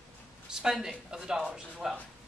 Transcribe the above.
spending of the dollars as well.